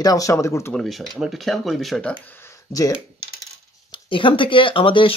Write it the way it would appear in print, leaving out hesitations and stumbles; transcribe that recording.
এটা অবশ্য আমাদের গুরুত্বপূর্ণ বিষয়। আমরা একটু খেয়াল করি বিষয়টা যে এখান থেকে আমাদের।